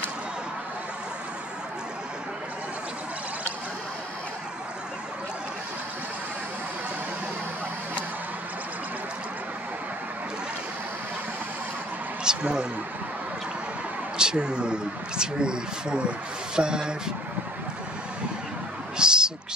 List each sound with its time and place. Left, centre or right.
12.3 s a man's voice: right
14.1 s speech: right
18.9 s a sound: centre